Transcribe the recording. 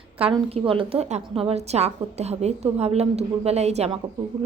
কারণ কি বলতো, এখন আবার চা করতে হবে। তো ভাবলাম দুপুরবেলা এই জামা কাপড়গুলো।